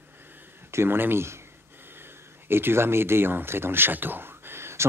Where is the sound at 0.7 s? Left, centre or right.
Right.